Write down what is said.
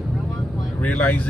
Realizing.